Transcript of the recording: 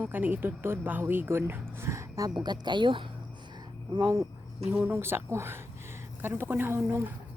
Kanang itudtod bahawigon. Ah, bugat kayo. Mao nihunong sa ko. Karon pa ko nahunong.